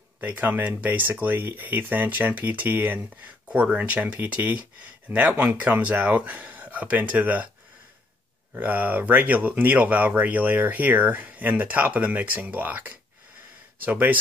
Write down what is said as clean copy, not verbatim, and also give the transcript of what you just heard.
They come in basically 1/8 inch NPT and 1/4 inch NPT. And that one comes out up into the needle valve regulator here in the top of the mixing block. So basically,